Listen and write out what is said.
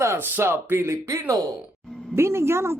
Sa Pilipino. Binigyan ng